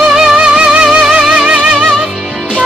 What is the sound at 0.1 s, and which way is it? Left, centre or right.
Music, centre.